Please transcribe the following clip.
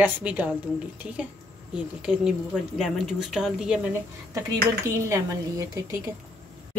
रस भी डाल दूँगी, ठीक है। ये देखिए नींबू का लेमन जूस डाल दिया मैंने, तकरीबन 3 लेमन लिए थे, ठीक है।